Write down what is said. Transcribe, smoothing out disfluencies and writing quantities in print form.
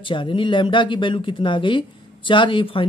4, यानी लैम्डा की वैल्यू कितना आ गई 4। ये फाइनल।